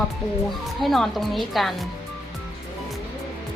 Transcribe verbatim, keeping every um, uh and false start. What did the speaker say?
มาปูให้นอนตรงนี้กัน